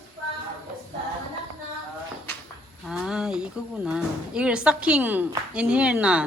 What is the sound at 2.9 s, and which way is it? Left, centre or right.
A woman's voice, centre.